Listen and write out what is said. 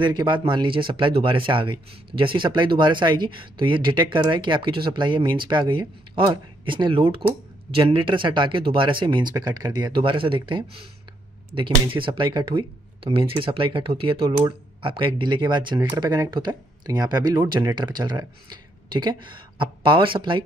देर के बाद मान लीजिए सप्लाई दोबारा से आ गई, तो जैसे ही सप्लाई दोबारा से आएगी तो ये डिटेक्ट कर रहा है कि आपकी जो सप्लाई है मेंस पे आ गई है और इसने लोड को जनरेटर से हटा के दोबारा से मेंस पे कट कर दिया है। दोबारा से देखते हैं, देखिए मेंस की सप्लाई कट हुई, तो मेंस की सप्लाई कट होती है तो लोड आपका एक डिले के बाद जनरेटर पे कनेक्ट होता है, तो यहाँ पे अभी लोड जनरेटर पे चल रहा है, ठीक है। अब पावर सप्लाई।